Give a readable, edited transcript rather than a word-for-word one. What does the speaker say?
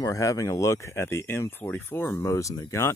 We're having a look at the M44 Mosin Nagant.